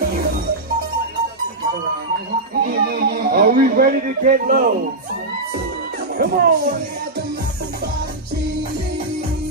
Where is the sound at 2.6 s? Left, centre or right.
Right.